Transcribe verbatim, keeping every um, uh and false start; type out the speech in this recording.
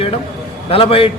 చేయడం, నలభై.